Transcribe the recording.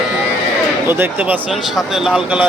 তো দেখতে পাচ্ছেন সাথে লাল কালার।